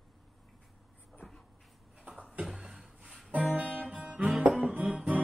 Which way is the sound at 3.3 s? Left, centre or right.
Right.